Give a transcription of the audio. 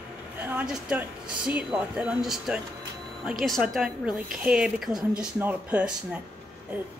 And I just don't see it like that. I guess I don't really care because I'm just not a person that